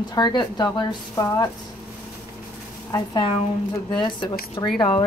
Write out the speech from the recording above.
Target Dollar Spot, I found this. It was $3.